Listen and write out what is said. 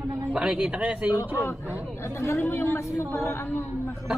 Makikita kaya sa YouTube. Tanggalin mo yung mask mo para ano.